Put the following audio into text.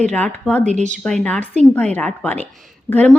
રાઠવા, દિનેશભાઈ નારસિંહભાઈ રાઠવાને ઘરમાં.